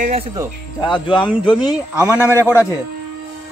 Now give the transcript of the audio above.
গেছে তো? জমি আমার নামে রেকর্ড আছে।